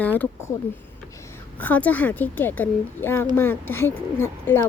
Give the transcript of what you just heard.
แล้วทุกคน เขาจะหาที่แกะกันยากมาก จะให้เรา